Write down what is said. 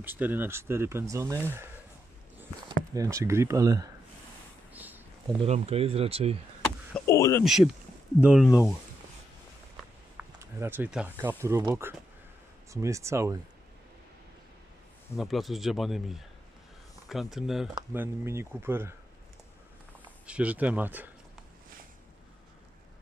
4x4 pędzony. Nie wiem, czy grip, ale panoramka jest raczej. O, żem się dolnął. Raczej tak, kaptur obok w sumie jest cały. Na placu z dziabanymi. Countryman Mini Cooper. Świeży temat.